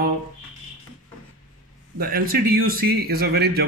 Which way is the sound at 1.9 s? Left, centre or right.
Right.